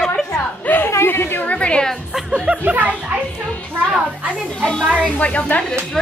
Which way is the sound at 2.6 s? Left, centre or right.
Right.